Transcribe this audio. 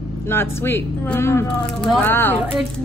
Not sweet. No, no, no, no. Wow. It's